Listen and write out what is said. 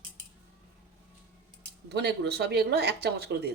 ধনে গুঁড়ো, সবই এগুলো 1 চামচ করে দিয়ে।